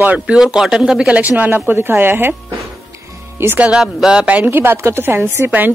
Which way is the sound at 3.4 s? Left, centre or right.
Right.